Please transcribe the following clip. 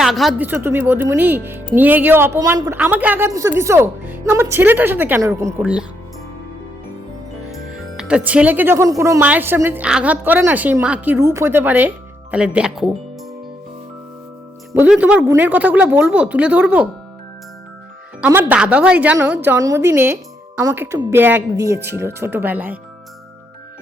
আঘাত দিছো তুমি বৌদিমণি, নিয়ে গিয়েও অপমান করে আমাকে আঘাত দিছো দিছো না, আমার ছেলেটার সাথে কেন এরকম করলা? একটা ছেলেকে যখন কোনো মায়ের সামনে আঘাত করে না, সেই মা কি রূপ হতে পারে তাহলে দেখো। বৌদিমণি তোমার গুণের কথাগুলো বলবো, তুলে ধরবো। আমার দাদাভাই জানো জন্মদিনে আমাকে একটু ব্যাগ দিয়েছিল ছোটোবেলায়।